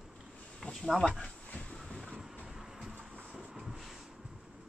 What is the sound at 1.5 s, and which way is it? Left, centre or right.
Train, left.